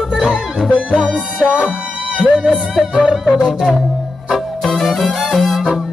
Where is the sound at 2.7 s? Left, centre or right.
Right.